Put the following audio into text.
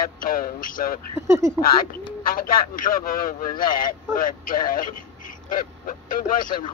Pole. So I got in trouble over that, but it wasn't.